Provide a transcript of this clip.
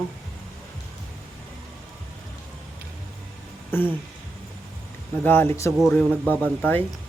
Nagalit siguro yung nagbabantay.